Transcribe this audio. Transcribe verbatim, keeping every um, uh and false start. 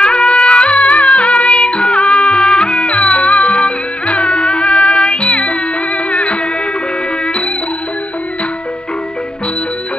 ยของน้องเอ๋ย